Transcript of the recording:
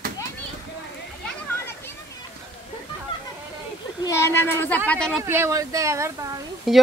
Y Ana, no los zapatos en los pies, voltea a ver todavía. Yo.